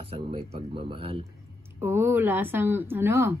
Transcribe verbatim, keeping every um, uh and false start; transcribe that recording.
Lasang may pagmamahal. Oh, lasang ano?